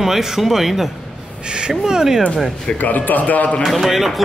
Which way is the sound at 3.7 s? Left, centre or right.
Centre.